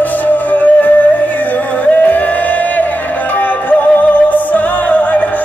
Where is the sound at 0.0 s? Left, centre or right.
Left.